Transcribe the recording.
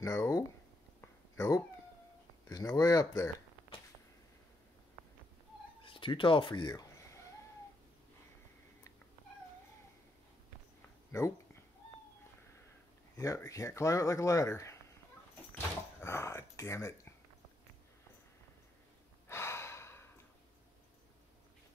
No. Nope. There's no way up there. It's too tall for you. Nope. Yeah, you can't climb it like a ladder. Ah, damn it.